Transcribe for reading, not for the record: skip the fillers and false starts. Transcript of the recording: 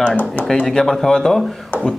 કાંડ એ કઈ જગ્યા પર થયો હતો?